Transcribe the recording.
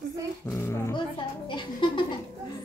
Sí.